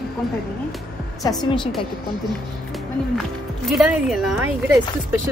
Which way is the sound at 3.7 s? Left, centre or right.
Centre.